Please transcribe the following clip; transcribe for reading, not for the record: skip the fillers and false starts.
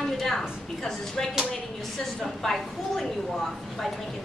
You down because it's regulating your system by cooling you off by drinking.